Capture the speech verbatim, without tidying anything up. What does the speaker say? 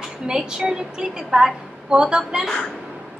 Make sure you click it back, both of them.